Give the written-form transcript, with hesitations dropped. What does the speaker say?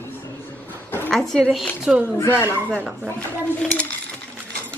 عرفتي ريحته غزاله غزاله غزاله.